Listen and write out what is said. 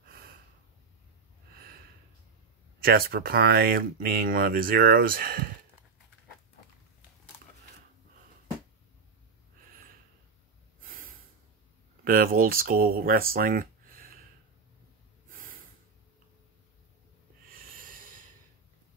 Jasper Pye being one of his heroes. Bit of old school wrestling.